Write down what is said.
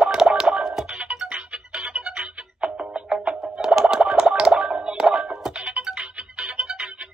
(no speech)